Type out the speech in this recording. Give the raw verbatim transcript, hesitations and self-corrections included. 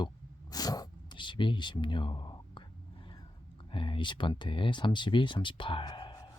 이십이, 이십육, 네, 이십 번대 삼십이, 삼십팔.